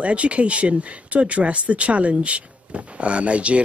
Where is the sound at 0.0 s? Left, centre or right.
Right.